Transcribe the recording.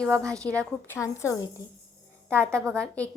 किंवा भाजीला खूप छान चव येते. तर आता बघा, एक.